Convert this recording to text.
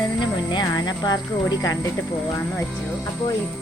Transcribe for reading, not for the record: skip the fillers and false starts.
മുന്നേ ആനപ്പാർക്ക് കൂടി കണ്ടിട്ട് പോവാന്ന് വെച്ചു. അപ്പോൾ.